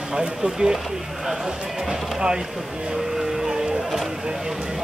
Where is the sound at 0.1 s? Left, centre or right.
Right.